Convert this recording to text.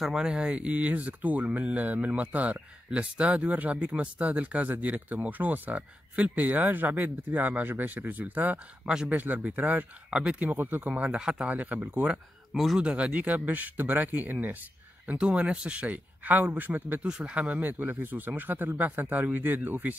معناها يهزك طول من المطار للستاد ويرجع بيك من الستاد الكازا directement. شنو صار في ال péage؟ عباد بالطبيعة ما عجبهاش ال résultat، ما عجبهاش l'arbitrage، عباد كيما قلت لكم ما عندها حتى علاقة بالكورة، موجودة غاديكا باش تبراكي الناس. أنتم نفس الشيء، حاولوا باش ما تباتوش في الحمامات ولا في سوسة، مش خاطر البعثة نتاع الوداد ال officielle.